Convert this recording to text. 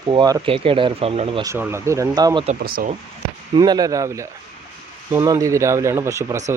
Poovar KK diary ഫാമിലാണ് പശു ഉള്ളത്. രണ്ടാമത്തെ പ്രസവം ഇന്നലെ രാവിലെ 3-ാം തീയതി രാവിലെയാണ് പശു.